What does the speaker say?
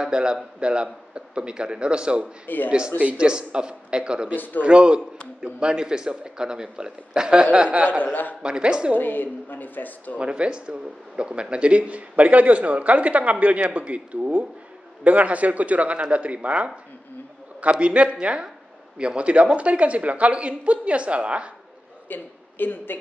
Dalam pemikiran Rousseau, the stages of economic growth, the manifesto of economic politics. Itu adalah manifesto. Doktrin, manifesto. Manifesto, dokumen. Nah, jadi balik lagi Husnul, kalau kita ngambilnya begitu, dengan hasil kecurangan Anda terima, kabinetnya, ya mau tidak mau tadi kan saya bilang, kalau inputnya salah, Intake.